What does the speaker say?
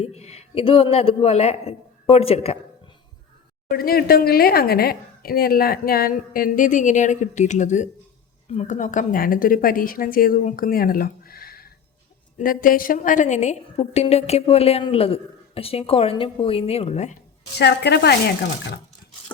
ഇതും ഒന്ന് അതുപോലെ പൊടിച്ചെടുക്കാം. പൊടിഞ്ഞ് കിട്ടുമെങ്കിൽ അങ്ങനെ. ഇനിയെല്ലാം ഞാൻ എന്റെ ഇത് ഇങ്ങനെയാണ് കിട്ടിയിട്ടുള്ളത്. നമുക്ക് നോക്കാം. ഞാനിതൊരു പരീക്ഷണം ചെയ്ത് നോക്കുന്നതാണല്ലോ. ഇത് അത്യാവശ്യം അരഞ്ഞിന് പുട്ടിന്റെ ഒക്കെ പോലെയാണുള്ളത്. പക്ഷേ കുഴഞ്ഞു പോയിന്നേ ഉള്ളേ. ശർക്കര പാനിയാക്കാൻ വെക്കണം.